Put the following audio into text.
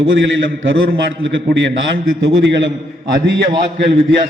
தொகுதிகளிலும் கரூர் மாவட்டத்தில் இருக்கக்கூடிய 4 தொகுதிகளும் அதிக வாக்குகள் வித்தியாச.